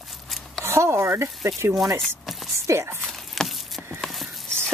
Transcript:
Hard, but you want it stiff.